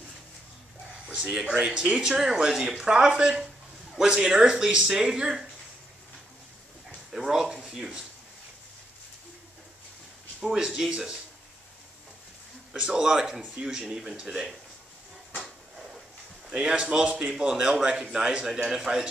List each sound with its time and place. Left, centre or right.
1.0 s speech: centre
7.1 s a sound: centre
10.4 s speech: centre
12.7 s speech: centre
15.3 s a sound: centre
16.4 s speech: centre